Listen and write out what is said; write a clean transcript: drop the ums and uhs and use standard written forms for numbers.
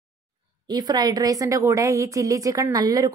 ഈ ഫ്രൈഡ് റൈസിന്റെ കൂടെ ഈ ചില്ലി ചിക്കൻ നല്ലൊരു